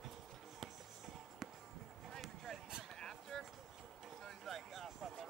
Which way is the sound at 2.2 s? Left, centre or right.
Centre.